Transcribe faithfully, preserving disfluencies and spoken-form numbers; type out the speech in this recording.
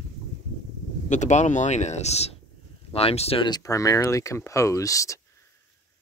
But the bottom line is, limestone is primarily composed